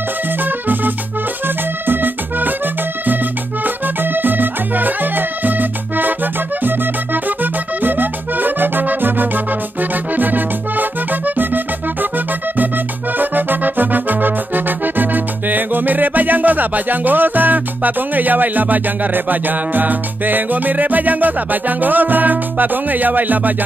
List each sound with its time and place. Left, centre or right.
0.4 s music: right